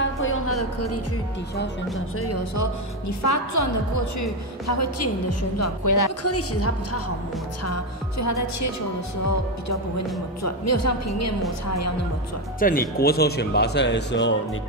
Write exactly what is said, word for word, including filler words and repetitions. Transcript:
它会用它的颗粒去抵消旋转，所以有时候你发转的过去，它会借你的旋转回来。因为颗粒其实它不太好摩擦，所以它在切球的时候比较不会那么转，没有像平面摩擦一样那么转。在你国手选拔赛的时候，你。